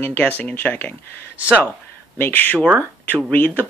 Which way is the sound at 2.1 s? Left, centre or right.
Left.